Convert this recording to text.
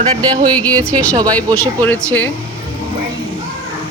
Order দেওয়া হয়ে গিয়েছে, সবাই বসে পড়েছে।